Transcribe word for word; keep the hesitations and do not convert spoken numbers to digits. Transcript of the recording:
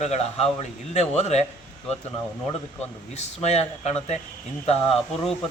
ಹಾವಳಿ ಇಲ್ಲದೆ ಹೋದರೆ ಇವತ್ತು ನಾವು ನೋಡೋದಕ್ಕೆ ಒಂದು ವಿಸ್ಮಯ ಕಾಣುತ್ತೆ. ಇಂತಹ ಅಪರೂಪದ.